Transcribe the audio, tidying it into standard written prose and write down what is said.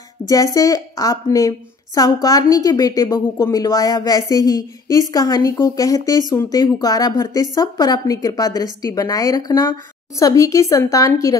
जैसे आपने साहूकारनी के बेटे बहू को मिलवाया, वैसे ही इस कहानी को कहते सुनते हुकारा भरते सब पर अपनी कृपा दृष्टि बनाए रखना, सभी की संतान की।